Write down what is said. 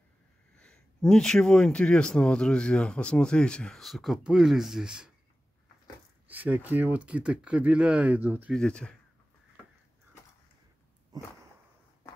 Ничего интересного, друзья. Посмотрите, сука, пыли здесь. Всякие вот какие-то кабеля идут, видите?